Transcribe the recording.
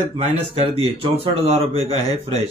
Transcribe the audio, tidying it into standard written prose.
Minus कर दिए, 64,000 रुपए का है फ्रेश।